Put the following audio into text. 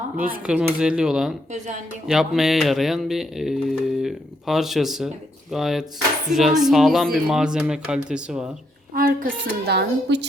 Buz kırma özelliği olan, yapmaya yarayan bir parçası. Evet. Gayet güzel, sağlam bir malzeme kalitesi var. Arkasından bıçak.